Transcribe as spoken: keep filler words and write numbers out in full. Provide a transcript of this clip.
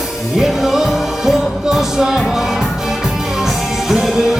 Jedno powtarzała, żeby.